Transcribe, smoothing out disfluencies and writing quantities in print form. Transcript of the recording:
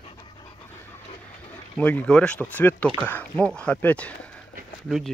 Многие говорят, что цвет только. Но опять люди.